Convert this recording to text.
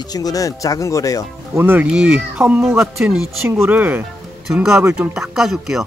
이 친구는 작은 거래요. 오늘 이 현무 같은 이 친구를 등갑을 좀 닦아줄게요.